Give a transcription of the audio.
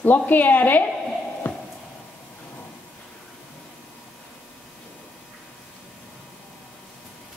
Look at it.